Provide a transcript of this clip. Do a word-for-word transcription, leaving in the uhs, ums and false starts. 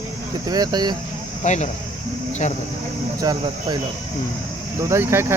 किती वेळ येत आहे? पहिलं चार दात. चार दात पहिला. दुधाची काय?